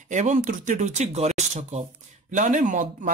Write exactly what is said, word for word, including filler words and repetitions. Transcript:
ଏବଂ ତୃତୀୟଟି ହେଉଛି ଗରିଷ୍ଠକ। ପିଲାମାନେ।